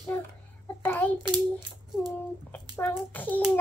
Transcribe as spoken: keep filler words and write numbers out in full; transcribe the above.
No, a baby monkey.